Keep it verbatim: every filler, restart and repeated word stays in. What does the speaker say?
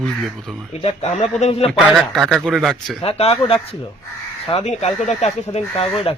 বুঝলে প্রথমে? এটা আমরা প্রথমে ছিলাম পায়রা। কাকা কাকা করে ডাকছে? হ্যাঁ, কাকা করে ডাকছিল সারাদিন। কালকে ডাকছে, আজকে সারাদিন কাকা করে ডাকছে।